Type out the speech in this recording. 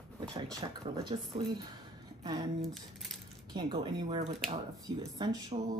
which I check religiously, and can't go anywhere without a few essentials.